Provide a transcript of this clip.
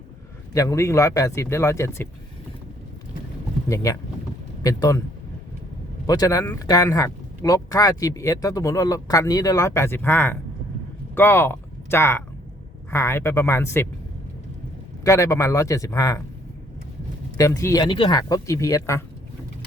อย่างวิ่ง180ได้170อย่างเงี้ย เป็นต้น เพราะฉะนั้นการหักลบค่า GPS ถ้าสมมติว่าคันนี้ได้185ก็จะหายไปประมาณ10ก็ได้ประมาณ175เต็มที่อันนี้คือหักลบ GPS นะ